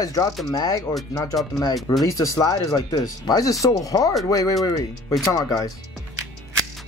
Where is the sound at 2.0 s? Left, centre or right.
Left.